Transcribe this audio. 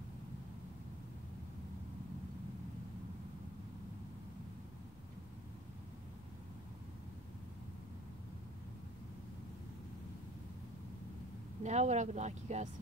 Now what I would like you guys to